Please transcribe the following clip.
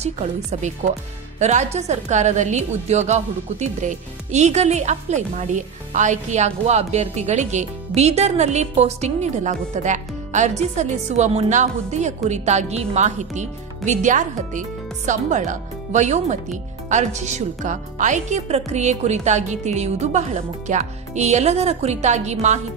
ಕಳುಹಿಸಬೇಕು. ರಾಜ್ಯ ಸರ್ಕಾರದಲ್ಲಿ ಉದ್ಯೋಗ ಹುಡುಕುತ್ತಿದ್ರೆ ಈಗಲೇ ಅಪ್ಲೈ ಮಾಡಿ. ಆಯ್ಕೆಯಾಗುವ ಅಭ್ಯರ್ಥಿಗಳಿಗೆ ಬೀದರ್ನಲ್ಲಿ ಪೋಸ್ಟಿಂಗ್ ನೀಡಲಾಗುತ್ತದೆ. ಅರ್ಜಿ ಸಲ್ಲಿಸುವ ಮುನ್ನ ಹುದ್ದೆಯ ಕುರಿತಾಗಿ ಮಾಹಿತಿ, ವಿದ್ಯಾರ್ಹತೆ, ಸಂಬಳ, ವಯೋಮಿತಿ, ಅರ್ಜಿ ಶುಲ್ಕ, ಆಯ್ಕೆ ಪ್ರಕ್ರಿಯೆ ಕುರಿತಾಗಿ ತಿಳಿಯುವುದು ಬಹಳ ಮುಖ್ಯ. ಈ ಎಲ್ಲದರ ಕುರಿತಾಗಿ ಮಾಹಿತಿ.